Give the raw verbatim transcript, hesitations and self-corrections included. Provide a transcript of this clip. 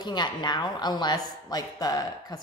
Looking at now, unless like the customer.